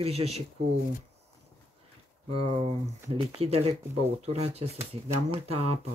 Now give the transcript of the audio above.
Grijă și cu lichidele, cu băutura, ce să zic, dar multă apă.